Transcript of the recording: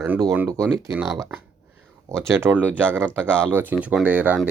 రెండు వండుకొని తినాల. వచ్చేటోళ్ళు జాగ్రత్తగా ఆలోచించుకోండి రండి.